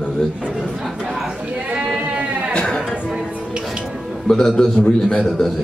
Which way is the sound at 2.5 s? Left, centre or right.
Centre.